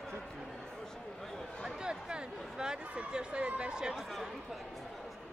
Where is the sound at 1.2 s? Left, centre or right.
Centre.